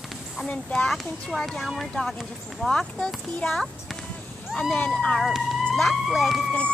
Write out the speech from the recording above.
And then back into our downward dog and just walk those feet out. And then our left leg is going to